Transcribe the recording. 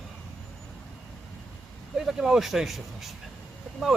No i takie małe szczęście wnosimy. Takie małe.